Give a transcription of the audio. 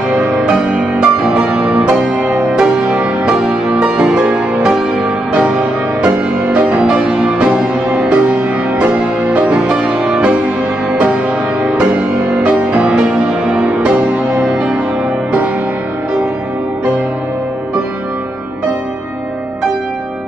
(no speech)